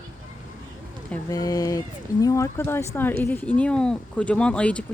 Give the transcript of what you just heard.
Evet, iniyor arkadaşlar. Elif iniyor. Kocaman ayıcıklı.